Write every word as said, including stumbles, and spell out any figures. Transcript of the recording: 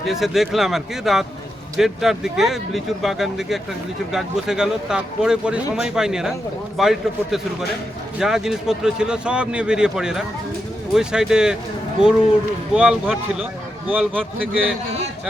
এসে দেখলাম আর কি, রাত দেড়টার দিকে লিচুর বাগান দিকে একটা লিচুর গাছ বসে গেল। তারপরে পরে সময় পায়নি এরা, বাড়িটা পড়তে শুরু করে। যা জিনিসপত্র ছিল সব নিয়ে বেরিয়ে পড়ে এরা। ওই সাইডে গরুর গোয়াল ঘর ছিল, গোয়াল ঘর থেকে।